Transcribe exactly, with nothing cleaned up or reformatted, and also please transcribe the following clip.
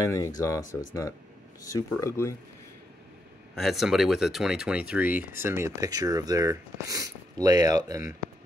The exhaust so it's not super ugly. I had somebody with a twenty twenty-three send me a picture of their layout, and